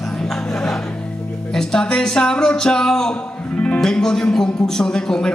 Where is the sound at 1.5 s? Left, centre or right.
Centre.